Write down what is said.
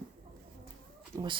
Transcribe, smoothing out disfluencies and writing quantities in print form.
Ось.